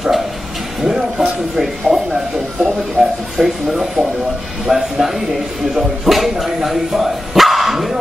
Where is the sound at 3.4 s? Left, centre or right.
Centre.